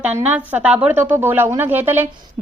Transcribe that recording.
त्यांना ताबडतोब बोलावून घेतले.